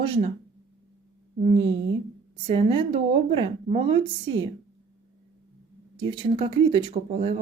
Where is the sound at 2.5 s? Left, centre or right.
Right.